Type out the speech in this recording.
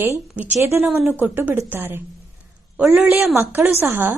ವಿಚ್ಛೇದನವನ್ನು ಕೊಟ್ಟು ಬಿಡುತ್ತಾರೆ. ಒಳ್ಳೊಳ್ಳೆಯ ಮಕ್ಕಳು ಸಹ.